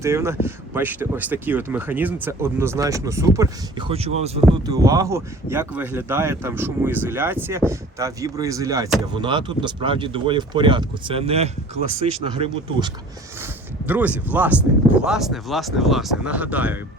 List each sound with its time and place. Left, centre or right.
0.0 s speech: centre
13.4 s speech: centre